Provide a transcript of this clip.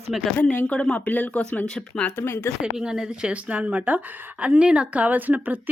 కదా, నేను కూడా మా పిల్లల కోసం అని చెప్పి మాత్రమే ఎంత సేవింగ్ అనేది చేస్తున్నాను అనమాట. అన్నీ నాకు కావాల్సిన ప్రతి